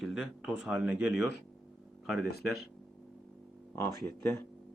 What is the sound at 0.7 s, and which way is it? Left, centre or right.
Speech, right.